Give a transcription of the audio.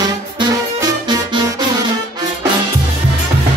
(no speech)